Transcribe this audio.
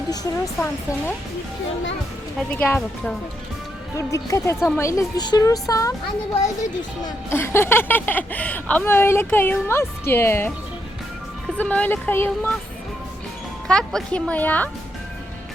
Düşürürsem seni. Düşürmez. Hadi gel bakalım. Dur, dikkat et ama Eliz, düşürürsem. Anne, böyle düşmem. Ama öyle kayılmaz ki. Kızım, öyle kayılmaz. Kalk bakayım ayağa.